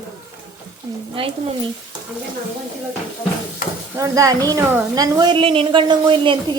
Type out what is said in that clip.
ಆಯಿತು ಮಮ್ಮಿ. ನೋಡ್ದಾ ನೀನು, ನನಗೂ ಇರಲಿ ನಿನ್ನ ಗಂಡಂಗೂ ಇರಲಿ ಅಂತ.